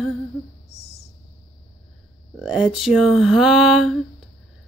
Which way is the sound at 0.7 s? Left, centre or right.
Left.